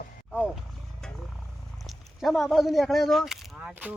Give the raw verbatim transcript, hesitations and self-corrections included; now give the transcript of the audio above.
આવો. કેમ આ બાજુ નીકળ્યા છો? આ તો.